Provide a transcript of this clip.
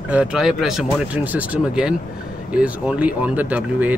Tire pressure monitoring system again is only on the W8.